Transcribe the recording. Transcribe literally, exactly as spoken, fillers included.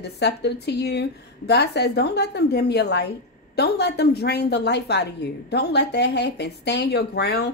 Deceptive to you. God says, don't let them dim your light. Don't let them drain the life out of you. Don't let that happen. Stand your ground.